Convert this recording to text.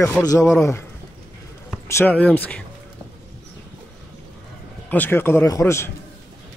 يخرج دابا راه مشى عيا مسكين، مبقاش كيقدر يخرج.